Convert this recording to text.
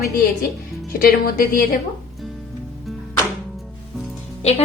আমি দিয়েছি সেটার মধ্যে দিয়ে দেব। এখানে।